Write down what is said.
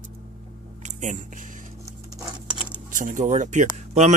And it's going to go right up here. What I'm